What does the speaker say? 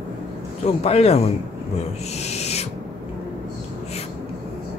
좀 빨리 하면 뭐예요? 슉, 슉.